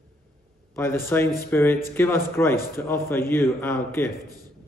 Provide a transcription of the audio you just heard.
By the same Spirit, give us grace to offer you our gifts.